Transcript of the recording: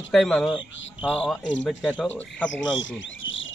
Tai mano invite khai to sapukna wngthun.